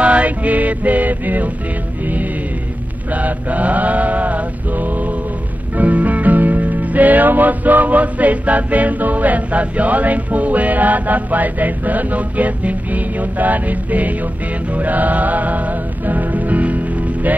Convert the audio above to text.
Que teve um triste fracasso. Seu moço, você está vendo essa viola empoeirada? Faz 10 anos que esse pinho tá no esteio pendurada.